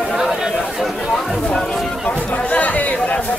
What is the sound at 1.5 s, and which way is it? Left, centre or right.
Speech, centre.